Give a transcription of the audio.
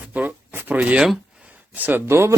В проєм. Все добре.